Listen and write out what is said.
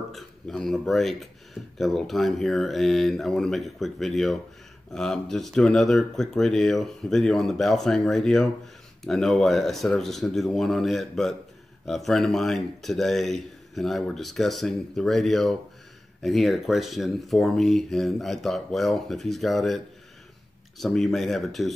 I'm on a break, got a little time here, and I want to make a quick video. Just do another quick video on the Baofeng radio. I know I said I was just going to do the one on it, but a friend of mine today and I were discussing the radio, and he had a question for me, and I thought, well, if he's got it, some of you may have it too.